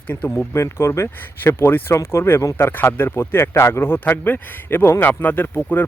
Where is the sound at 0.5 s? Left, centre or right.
Left.